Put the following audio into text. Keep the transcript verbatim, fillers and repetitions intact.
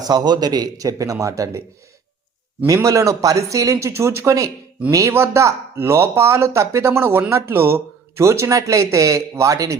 సహోదరి చెప్పిన మాట అండి. మిమ్మలను పరిశీలించి చూచుకొని మీ వద్ద లోపాలు తప్పిదమును ఉన్నట్లు చూచినట్లయితే వాటిని.